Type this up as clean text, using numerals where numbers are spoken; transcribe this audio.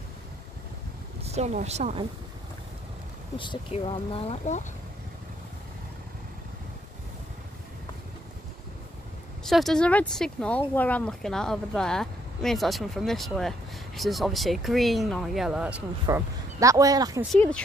Still no sign. I'll stick you around there like that. So if there's a red signal where I'm looking at over there, it means that's coming from this way. If there's obviously green or yellow, it's coming from that way, and I can see the